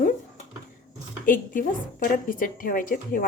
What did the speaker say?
एक दिवस परत भिजत ठेवायचे. हे.